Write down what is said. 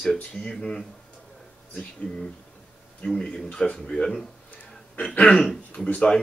Initiativen sich im Juni eben treffen werden. Und bis dahin.